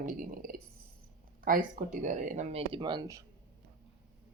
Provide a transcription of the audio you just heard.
Guys. ಕಾಯಿಸ್ಕೊಟ್ಟಿದ್ದಾರೆ ನಮ್ಮ ಯಜಮಾನ್ರು.